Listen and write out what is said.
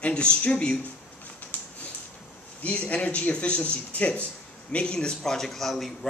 And distribute these energy efficiency tips, making this project highly